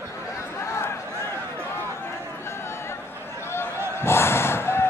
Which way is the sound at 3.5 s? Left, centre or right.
Left.